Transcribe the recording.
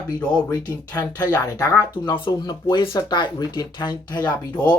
ပြီးတော့ rating 10ထပ်ရတယ်။ဒါကသူနောက်ဆုံးနှစ်ပွဲဆက်တိုက် rating 10ထပ်ရပြီးတော့။